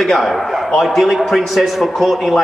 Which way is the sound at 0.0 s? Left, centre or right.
Centre.